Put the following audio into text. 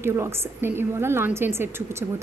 Vlogs. నేను ఇవాళ long chain set చూపించబోతున్నాను.